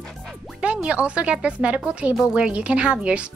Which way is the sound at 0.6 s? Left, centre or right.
Right.